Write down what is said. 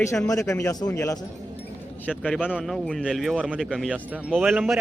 पैशांमध्ये कमी जास्त होऊन गेला असं. शेतकरी बांधवांना होऊन जाईल व्यवहारमध्ये कमी जास्त. Mobile number.